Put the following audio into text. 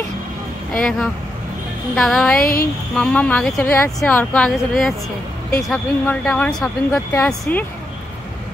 এই দেখো দাদাভাই মাম্মা আগে চলে যাচ্ছে, অর্ক আগে চলে যাচ্ছে। এই শপিং মলটা আমরা শপিং করতে আসি।